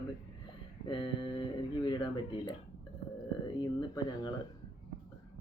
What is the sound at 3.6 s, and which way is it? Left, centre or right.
Speech, centre.